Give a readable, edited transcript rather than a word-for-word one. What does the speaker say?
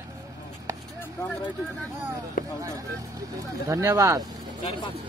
ଧନ୍ୟବାଦ।